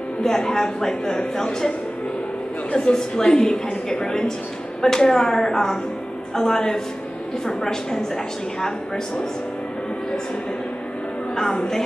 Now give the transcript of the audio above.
That have like the felt tip, because they'll splay and kind of get ruined. But there are a lot of different brush pens that actually have bristles. I don't know if you can see, but they